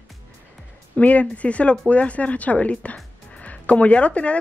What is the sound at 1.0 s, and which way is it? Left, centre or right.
A woman's voice, left.